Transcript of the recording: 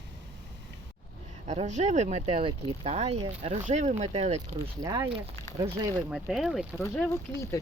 Рожевий метелик літає, рожевий метелик кружляє, рожевий метелик рожеву квіточку.